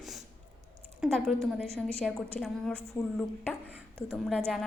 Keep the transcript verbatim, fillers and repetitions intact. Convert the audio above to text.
তারপরে তোমাদের সঙ্গে শেয়ার করছিলাম আমার ফুল লুকটা, তো তোমরা জানা।